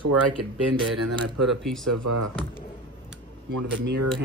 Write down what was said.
To where I could bend it, and then I put a piece of one of the mirror